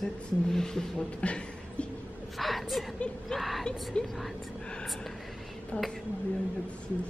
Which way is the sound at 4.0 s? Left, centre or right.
Centre.